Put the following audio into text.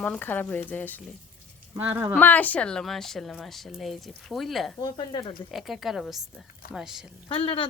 মন খারাপ হয়ে যায় আসলে। মারহাবা। মাশাআল্লাহ মাশাআল্লাহ মাশাআল্লাহ, এই যে ফুইলা ও পাল্লাটা দে। একাকার অবস্থা, মাশাআল্লাহ। পাল্লাটা।